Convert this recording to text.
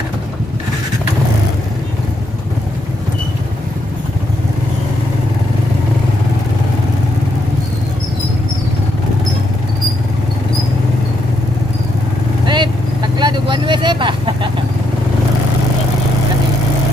Sip, taklad og one way, sip.